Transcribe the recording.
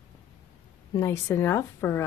Nice enough for